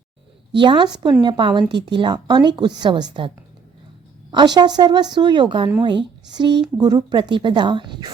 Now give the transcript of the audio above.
याच पुण्यपावन तिथीला अनेक उत्सव असतात. अशा सर्व सुयोगांमुळे श्री गुरुप्रतिपदा ही.